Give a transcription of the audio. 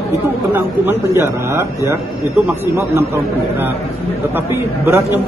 Itu kena hukuman penjara ya, itu maksimal 6 tahun penjara. Tetapi beratnya.